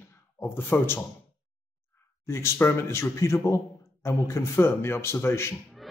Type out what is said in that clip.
of the photon. The experiment is repeatable and will confirm the observation.